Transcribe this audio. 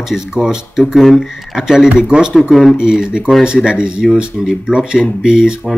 Is GOSS token? Actually, the GOSS token is the currency that is used in the blockchain based